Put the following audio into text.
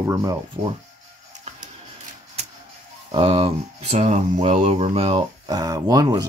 Overmelt for. Some well over melt. One was